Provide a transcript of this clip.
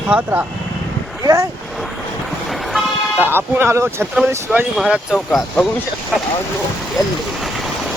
पाहत राहा, ठीक आहे. तर आपण आलो छत्रपती शिवाजी महाराज चौकात, बघू शकता भावांनो.